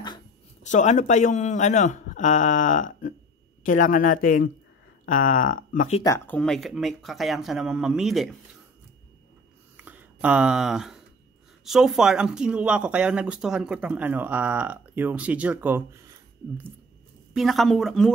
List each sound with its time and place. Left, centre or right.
0.7 s a man's voice: left
6.0 s speech: centre
9.8 s a sound: centre
11.6 s speech: centre
17.3 s speech: centre